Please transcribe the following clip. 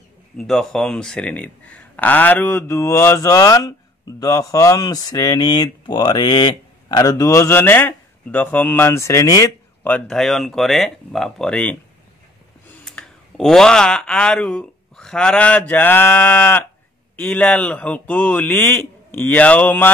দশম শ্ৰেণীত। আৰু দুজন দশম শ্ৰেণীত পঢ়ে, আৰু দুজনে দশমমান শ্ৰেণীত অধ্যয়ন কৰে বা পঢ়ে। ৱা আৰু খাৰাজা ইলাল হুকুলি। ইয়াউমা।